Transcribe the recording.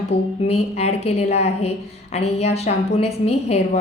मी add केलेला आहे आणि या शॅम्पूनेच मी हेअर वॉश.